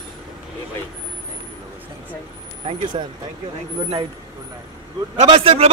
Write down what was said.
Thank you sir. Thank you. Good night. Prabhas sir.